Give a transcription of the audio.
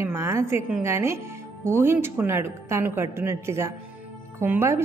మానసికంగానే ఊహించుకున్నాడు తాను కట్టునట్లుగా.